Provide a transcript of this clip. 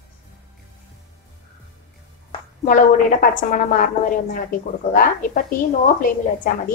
മുളക് പൊടിയുടെ പച്ചമണം മാറുന്ന വരെ ഒന്ന് ഇളക്കി കൊടുക്കുക. ഇപ്പം തീ ലോ ഫ്ലെയിമിൽ വെച്ചാൽ മതി.